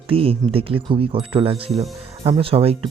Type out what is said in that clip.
দেখলে খুবই কষ্ট লাগছিল। আমরা সবাই একটু।